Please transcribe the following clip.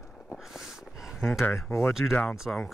Okay, we'll let you down some.